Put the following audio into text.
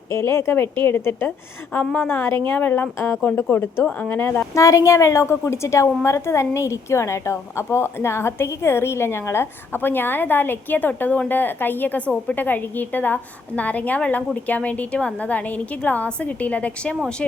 ഇലയൊക്കെ വെട്ടിയെടുത്തിട്ട് അമ്മ നാരങ്ങാ വെള്ളം കൊണ്ട് കൊടുത്തു. അങ്ങനെ നാരങ്ങാ വെള്ളമൊക്കെ കുടിച്ചിട്ട് ആ ഉമ്മറത്ത് തന്നെ ഇരിക്കുവാണ് കേട്ടോ. അപ്പോൾ അകത്തേക്ക് കയറിയില്ല ഞങ്ങൾ. അപ്പോൾ ഞാനിതാ ലക്കിയെ തൊട്ടതുകൊണ്ട് കൈയൊക്കെ സോപ്പിട്ട് കഴുകിയിട്ട് ദാ നാരങ്ങാ വെള്ളം കുടിക്കാൻ വേണ്ടിയിട്ട് വന്നതാണ്. എനിക്ക് ഗ്ലാസ് കിട്ടിയില്ല, ദക്ഷ മോശം.